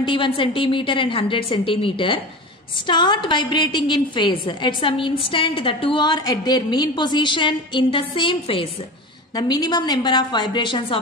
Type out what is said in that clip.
21 centimeter and 100 centimeter start vibrating in phase. At some instant, the two are at their mean position in the same phase. The minimum number of vibrations of